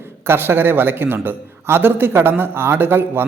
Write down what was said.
കർഷകരെ വലയ്ക്കുന്നുണ്ട്. അതിർത്തി കടന്ന് ആടുകൾ.